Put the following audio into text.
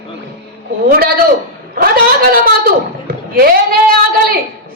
ಕೂಡದು. ಅದಾಗಲ ಮಾತು. ಏನೇ ಆಗಲಿ.